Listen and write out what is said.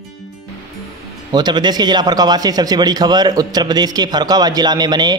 उत्तर प्रदेश के जिला फर्रुखाबाद से सबसे बड़ी खबर। उत्तर प्रदेश के फर्रुखाबाद जिला में बने